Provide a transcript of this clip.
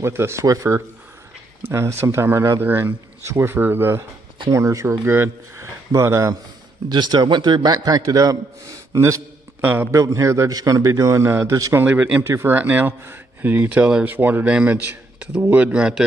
With a Swiffer sometime or another and Swiffer the corners real good. But just went through, backpacked it up. And this building here, they're just going to be doing, they're just going to leave it empty for right now. As you can tell, there's water damage to the wood right there.